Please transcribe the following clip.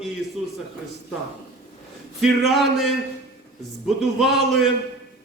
Ісуса Христа. Ці рани збудували.